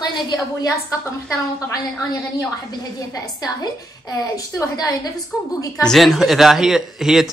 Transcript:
اعطينا دي أبو الياس قطة محترمه، وطبعا لأن أنا غنية وأحب الهدية فاستاهل. اشتروا هدايا لنفسكم بوقي كان. زين، إذا هي.